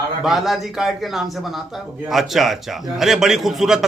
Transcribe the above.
Balaji kite के नाम से बनाता है वो। अच्छा अच्छा, अरे बड़ी खूबसूरत।